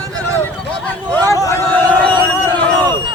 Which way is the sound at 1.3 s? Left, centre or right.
Left.